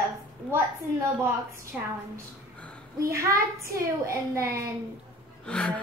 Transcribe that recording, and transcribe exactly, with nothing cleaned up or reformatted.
What's in the box challenge. We had two, and then, you know,